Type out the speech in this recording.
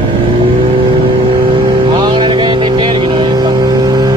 Ang nalagay ni Pierre, ginawa.